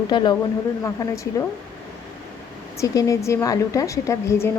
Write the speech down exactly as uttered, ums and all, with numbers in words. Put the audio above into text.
লবণ হলুদ মাখানো ছিল। চিকেনের যে আলুটা সেটা ভেজে।